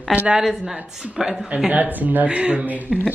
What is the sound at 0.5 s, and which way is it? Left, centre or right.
Speech, centre.